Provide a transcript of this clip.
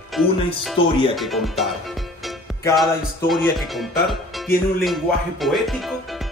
Una historia que contar. Cada historia que contar tiene un lenguaje poético.